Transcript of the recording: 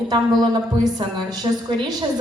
І там було написано, що скоріше.